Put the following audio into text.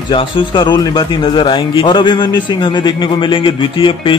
जासूस का रोल निभाती नजर आएंगी और अभिमन्यु सिंह हमें देखने को मिलेंगे द्वितीय।